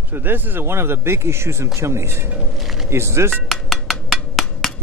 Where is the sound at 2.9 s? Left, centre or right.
Right.